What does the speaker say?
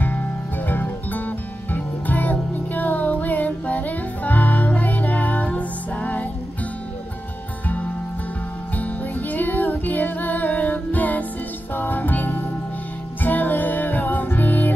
You can't be going, but if I wait outside, will you give her a message for me? Tell her I'll meet.